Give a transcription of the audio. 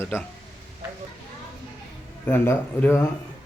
കേട്ടോ. വേണ്ട ഒരു.